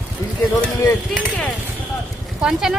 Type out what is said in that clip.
তিনটে ধরে নেবে। তিনটে। 55।